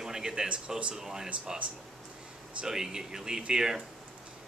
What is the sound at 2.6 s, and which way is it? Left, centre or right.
Speech, centre.